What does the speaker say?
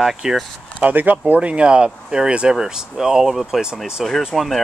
Back here. They've got boarding areas all over the place on these. So here's one there.